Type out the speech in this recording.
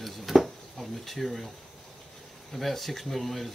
Of material, about 6 millimeters.